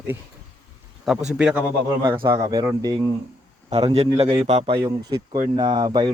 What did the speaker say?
Eh. Tapos yung pinakababa pa mga kasaka, meron ding parang dyan nilagay ni Papa yung sweet corn na violet.